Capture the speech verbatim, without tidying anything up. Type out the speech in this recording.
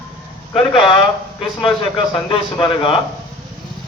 కనుక క్రిస్మస్ యొక్క సందేశం అనగా.